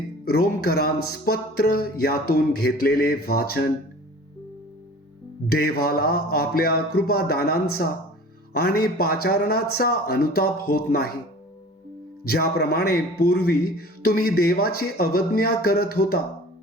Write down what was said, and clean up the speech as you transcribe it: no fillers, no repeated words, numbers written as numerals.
रोमकरांस पत्र यातून घेतलेले वाचन. देवाला आपल्या कृपादानांचा आणि पाचारणाचा अनुताप होत नाही. ज्याप्रमाणे पूर्वी तुम्ही देवाची अवज्ञा करत होता.